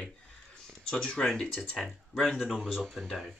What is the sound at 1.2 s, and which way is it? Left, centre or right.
Speech, centre.